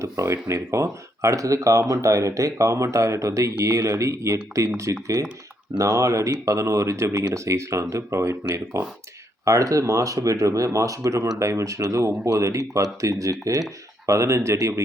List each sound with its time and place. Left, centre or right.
0.0 s speech: right
7.1 s speech: right
7.3 s speech: right
9.4 s speech: right